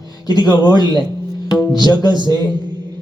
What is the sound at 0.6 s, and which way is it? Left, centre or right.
Speech, left.